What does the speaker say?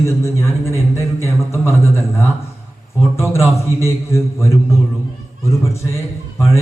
എന്ന് ഞാനിങ്ങനെ എന്റെ ഒരു കേമത്തം പറഞ്ഞതല്ല. ഫോട്ടോഗ്രാഫിയിലേക്ക് വരുമ്പോഴും ഒരുപക്ഷെ പഴയ